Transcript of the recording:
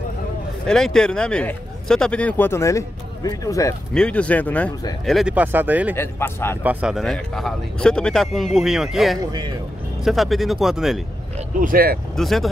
Ele é inteiro, né, amigo? É. O senhor tá pedindo quanto nele? 1.200. 1.200, né? 1.200. Ele é de passada, ele? É de passada. É de passada, né? É, cavalinho. O senhor também tá com um burrinho aqui, é? Um burrinho. Você tá pedindo quanto nele? É 200. R$ 200.